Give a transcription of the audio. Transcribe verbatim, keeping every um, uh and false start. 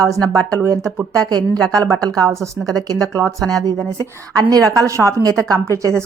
కావాల్సిన బట్టలు, ఎంత పుట్టాక ఎన్ని రకాల బట్టలు కావాల్సి వస్తుంది కదా, కింద క్లాత్స్ అనేది ఇది అనేసి అన్ని రకాల షాపింగ్ అయితే కంప్లీట్ చేసేసి.